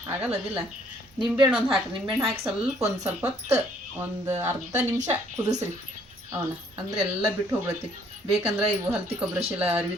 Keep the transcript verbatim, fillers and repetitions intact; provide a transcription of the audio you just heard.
ಆಗಲ್ಲದಿಲ್ಲ. ನಿಂಬೆಹಣ್ಣು ಒಂದು ಹಾಕಿ, ನಿಂಬೆಹಣ್ಣು ಹಾಕಿ ಸ್ವಲ್ಪ ಒಂದು ಸ್ವಲ್ಪ ಹೊತ್ತು, ಒಂದು ಅರ್ಧ ನಿಮಿಷ ಕುದಿಸ್ರಿ ಅವನ್ನ. ಅಂದ್ರೆ ಎಲ್ಲ ಬಿಟ್ಟು ಹೋಗ್ಬಿಡತ್ತಿ. ಬೇಕಂದ್ರೆ ಇವು ಹಲ್ತಿ ಕೊಬ್ಬರಿ ಶೀಲ ಅರ್ವಿ.